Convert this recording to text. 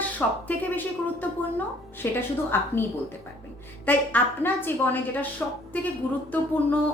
সব থেকে বেশি গুরুত্বপূর্ণ সেটা শুধু আপনিই বলতে পারবেন। তাই আপনার জীবনে যেটা সব থেকে গুরুত্বপূর্ণ